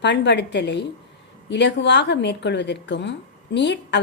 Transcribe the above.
பண்படுத்தலை இலகுவாக மேற்கொள்வதற்கும் நீர்.